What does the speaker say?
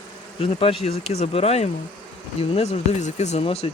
Вже на перші язики забираємо, і вони завжди в язики заносять.